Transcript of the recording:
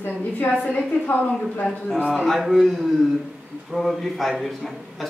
And if you are selected, how long you plan to stay? I will probably 5 years, ma'am. As